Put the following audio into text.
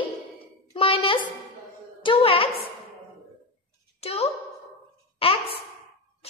Minus 2x 2x.